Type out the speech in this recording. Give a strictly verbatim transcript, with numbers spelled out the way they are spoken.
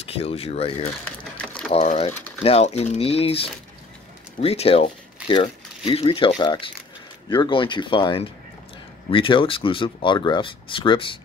Kills you right here. All right. Now, in these retail here, these retail packs, you're going to find retail exclusive autographs, scripts,